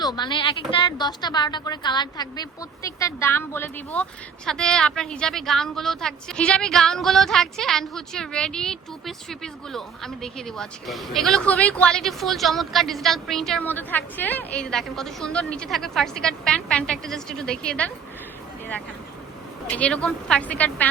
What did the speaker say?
মানে এক একটার 10টা 12টা করে কালার থাকবে, প্রত্যেকটার দাম বলে দিব। সাথে আপনার হিজাবি গাউনগুলো থাকছে, হিজাবি গাউনগুলো থাকছে এন্ড হচ্ছে ready 2 piece 3 piece গুলো আমি দেখিয়ে দিব আজকে। এগুলো খুবই কোয়ালিটি ফুল, চমৎকার ডিজিটাল প্রিন্টের মধ্যে থাকছে। এই যে দেখেন কত সুন্দর, নিচে থাকবে ফার্সি কাট প্যান্ট। প্যান্টটা একটা জাস্ট একটু দেখিয়ে দেন। এই দেখেন, এই যে এরকম ফার্সি কাট প্যান্ট।